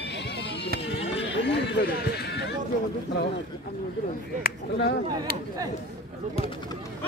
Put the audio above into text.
Hello.